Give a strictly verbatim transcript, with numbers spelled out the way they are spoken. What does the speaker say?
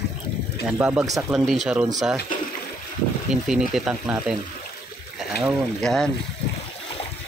Yan, babagsak lang din siya ron sa infinity tank natin. Ayan, yan.